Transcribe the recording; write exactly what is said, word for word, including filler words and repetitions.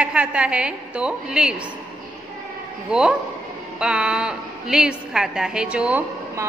खाता है? तो लीव्स, वो लीव्स खाता है जो।